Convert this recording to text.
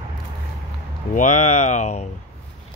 Wow.